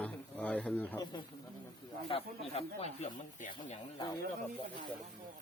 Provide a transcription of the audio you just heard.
ไว้ครับ ครับ นี่ครับ รอยเชื่อมมันแตกมันหยังมันเหลา